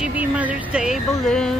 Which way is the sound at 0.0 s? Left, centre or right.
Centre.